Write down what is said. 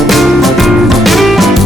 (no speech)